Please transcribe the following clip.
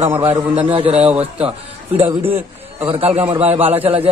আমার ভাইয়ের ফোন নিয়ে আসে অবস্থা পিডা পিডি। আবার কালকে আমার ভাই বালা চালা যায়।